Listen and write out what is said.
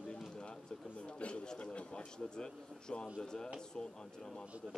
Lemina takımla birlikte çalışmalara başladı. Şu anda da son antrenmanda da.